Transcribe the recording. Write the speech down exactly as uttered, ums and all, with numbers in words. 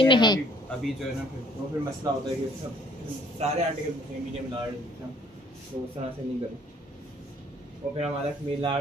में है। अभी, अभी जो है ना फिर वो फिर मसला होता है कि सब सारे आर्टिकल पूछेंगे मीडियम लार्ज, तो उस तरह से नहीं करो। और फिर हमारा लार्ज।